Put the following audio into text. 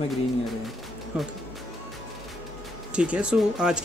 में ग्रीन ही आ जाएगा। ओके ठीक है। सो आज।